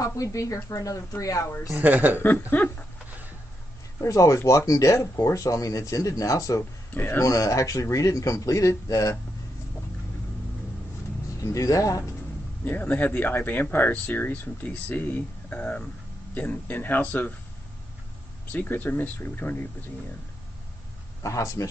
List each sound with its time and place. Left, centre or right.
0.0 s speech: left
1.7 s speech: right
2.1 s speech: left
3.1 s a sound: right
4.0 s speech: left
6.9 s speech: left
7.2 s speech: left
11.3 s speech: left
12.6 s speech: left
18.5 s speech: left
21.2 s speech: left